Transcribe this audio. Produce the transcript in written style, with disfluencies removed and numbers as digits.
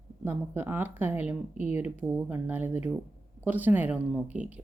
നമുക്ക് ആർക്കായാലും ഈ ഒരു പൂവ് കണ്ടാൽ ഇതൊരു കുറച്ച് നേരം ഒന്ന് നോക്കിയിരിക്കും.